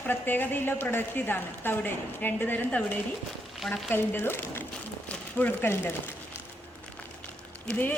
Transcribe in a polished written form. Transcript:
പ്രത്യേകതയുള്ള പ്രൊഡക്റ്റ് ഇതാണ് തവിടരി. രണ്ടു തരം തവിടരി, ഉണക്കലിന്റെതും പുഴുക്കലിന്റെതും. ഇത്.